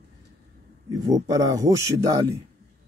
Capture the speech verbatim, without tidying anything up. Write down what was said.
E vou para Rochdale.